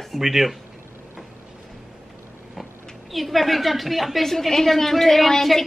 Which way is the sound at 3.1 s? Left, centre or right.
Centre.